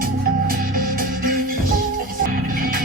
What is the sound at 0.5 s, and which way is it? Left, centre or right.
Music, right.